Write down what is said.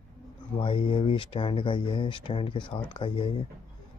भाई ये भी स्टैंड का ही है, स्टैंड के साथ का ही है ये।